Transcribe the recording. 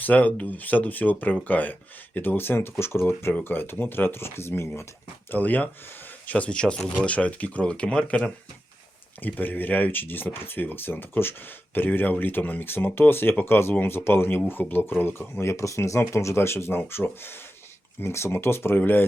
Все до всього привикає. І до вакцини також кролик привикає, тому треба трошки змінювати. Але я час від часу залишаю такі кролики-маркери і перевіряю, чи дійсно працює вакцина. Також перевіряв літом на міксоматоз. Я показував вам запалення вуха було кролика. Ну, я просто не знав, потім вже далі знав, що міксоматоз проявляється.